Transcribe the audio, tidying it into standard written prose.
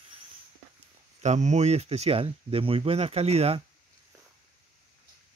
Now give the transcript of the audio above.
Está muy especial, de muy buena calidad.